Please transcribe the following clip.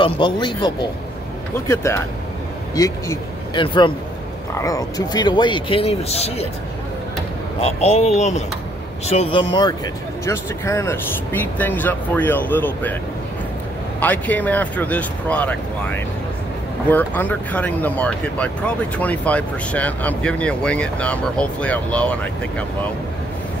Unbelievable. Look at that. And from, I don't know, 2 feet away, you can't even see it. All aluminum. So the market, just to kind of speed things up for you a little bit, I came after this product line. We're undercutting the market by probably 25%. I'm giving you a wing it number. Hopefully I'm low, and I think I'm low.